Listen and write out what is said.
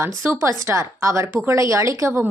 Super star, அவர் புகழை அழிக்கவும்.